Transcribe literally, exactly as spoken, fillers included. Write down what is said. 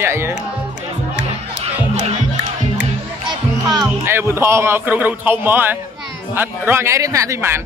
អី អេពូថង អេពូថងគ្រូគ្រូធំហ្មងហ៎អត់រាល់ថ្ងៃរៀនថ្នាក់ទីប៉ុន្មាន?